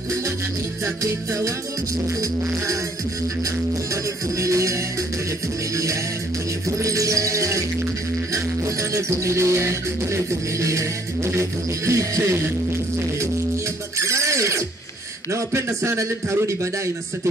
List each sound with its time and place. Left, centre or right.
3.9 s music: right
6.8 s music: right
8.9 s music: right
13.9 s music: right